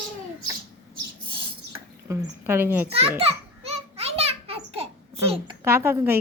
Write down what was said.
ம், கழுவியாச்சு. காக்காக்கும் கை.